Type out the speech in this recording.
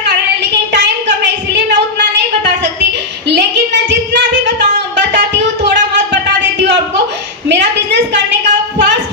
कारण है, लेकिन टाइम कम है इसलिए मैं उतना नहीं बता सकती। लेकिन मैं जितना भी बताती हूँ, थोड़ा बहुत बता देती हूँ आपको। मेरा बिजनेस करने का फर्स्ट।